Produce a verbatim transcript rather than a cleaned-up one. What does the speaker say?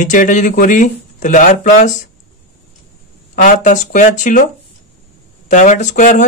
নিচে এটা যদি করি তাহলে আর প্লাস আর তার স্কোয়ার ছিল, তার আবার একটা স্কোয়ার হয়।